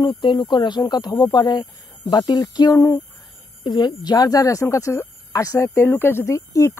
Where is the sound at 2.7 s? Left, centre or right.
Left.